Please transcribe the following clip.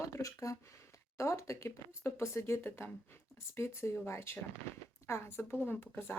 Подружка, тортик і просто посидіти там з піцею вечором. А, забула вам показати.